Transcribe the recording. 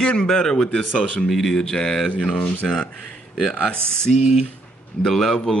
Getting better with this social media jazz, you know what I'm saying? Yeah, I see the level